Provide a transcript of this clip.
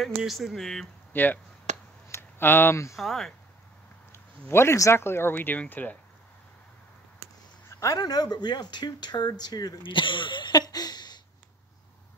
Getting used to the name. Yeah. Hi. What exactly are we doing today? I don't know, but we have two turds here that need work.